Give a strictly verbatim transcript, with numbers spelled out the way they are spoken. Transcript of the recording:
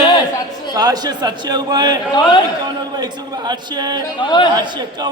सहाशे, सातशे रुपये, एकावन्न रुपये, एकशे रुपये, आठशे, आठशे एकावन्न.